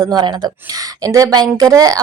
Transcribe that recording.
എന്ന് പറയുന്നത്. ഇത് ഭയങ്കര.